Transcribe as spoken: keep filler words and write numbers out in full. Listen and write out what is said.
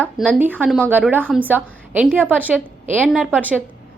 Nandi Hanuma Garuda Hamsa, NTR Parishad, ANR Parishad.